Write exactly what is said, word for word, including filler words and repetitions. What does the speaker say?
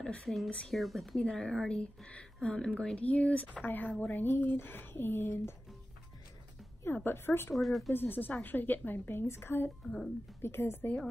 Of things here with me that I already um, am going to use. I have what I need, and yeah, but first order of business is actually to get my bangs cut, um, because they are.